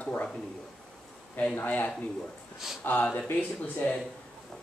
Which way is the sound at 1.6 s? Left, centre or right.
Left.